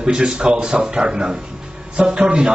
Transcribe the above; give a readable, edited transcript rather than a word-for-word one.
Which is called soft cardinality. Soft cardinality.